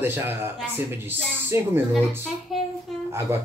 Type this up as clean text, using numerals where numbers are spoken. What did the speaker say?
Deixar acima de 5 minutos. Água.